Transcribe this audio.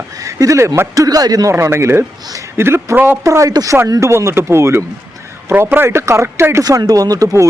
ഇതിൽ മറ്റൊരു കാര്യം എന്ന് പറഞ്ഞിട്ടുണ്ടെങ്കിൽ, ഇതിൽ പ്രോപ്പറായിട്ട് ഫണ്ട് വന്നിട്ട് പോലും, പ്രോപ്പറായിട്ട് കറക്റ്റായിട്ട് ഫണ്ട് വന്നിട്ട് പോലും.